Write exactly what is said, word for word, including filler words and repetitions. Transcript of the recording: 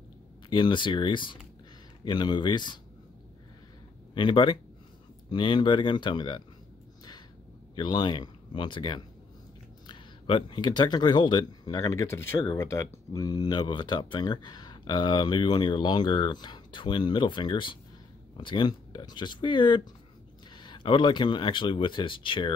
In the series, in the movies. Anybody? Anybody gonna tell me that? You're lying, once again. But he can technically hold it. You're not gonna get to the trigger with that nub of a top finger. Uh, maybe one of your longer twin middle fingers. Once again, that's just weird. I would like him actually with his chair.